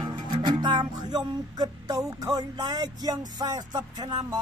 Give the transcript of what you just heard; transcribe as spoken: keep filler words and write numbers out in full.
តាមខ្ញុំគិតទៅឃើញដែរជាងសែសិបឆ្នាំ។